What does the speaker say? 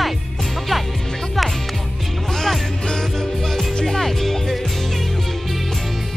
Come play. Come play. Come play. Play.